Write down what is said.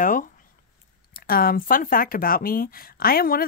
Fun fact about me, I am one of